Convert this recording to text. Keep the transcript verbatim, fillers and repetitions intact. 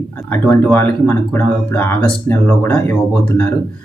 అటువంటి వాళ్ళకి మనకు కూడా ఇప్పుడు ఆగస్ట్ నెలలో కూడా ఇవ్వబోతున్నారు.